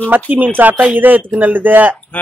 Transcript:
மத்தி மீன் சாப்பிட்டா இதயத்துக்கு நல்லது.